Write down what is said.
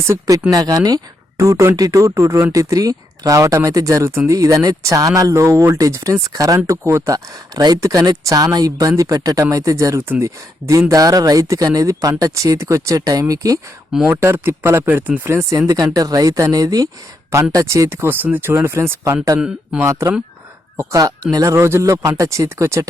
పెట్టినా కానీ 222, 223 రావటం అయితే జరుగుతుంది. ఇది అనేది చాలా లో voltage friends. Current కోత రైతుకు అనేది చాలా ఇబ్బంది పెట్టడం అయితే జరుగుతుంది. దీని ద్వారా రైతుకు అనేది పంట చేతికి వచ్చే టైంకి మోటార్ తిప్పల పెడుతుంది ఫ్రెండ్స్. ఎందుకంటే రైతు అనేది పంట చేతికి వస్తుంది. చూడండి ఫ్రెండ్స్, పంట మాత్రం ఒక నెల రోజుల్లో పంట చేతికి వచ్చే.